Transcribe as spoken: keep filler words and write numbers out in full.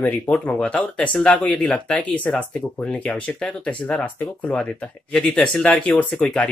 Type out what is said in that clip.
में रिपोर्ट मंगवाता है और तहसीलदार को यदि लगता है कि इस रास्ते को खोलने की आवश्यकता है तो तहसीलदार रास्ते को खुलवा देता है। यदि तहसीलदार की ओर से कोई कार्य।